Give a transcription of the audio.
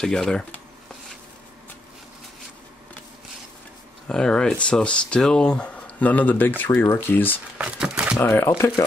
Together. All right, so still none of the big three rookies. All right, I'll pick